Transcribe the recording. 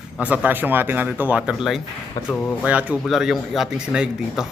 Nasa taas yung ating ano ito, water line. At so, kaya tubular yung ating sinahig dito.